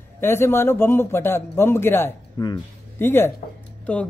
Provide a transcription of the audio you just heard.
ऐसे मानो बम फटा, बम गिरा है, ठीक है। तो।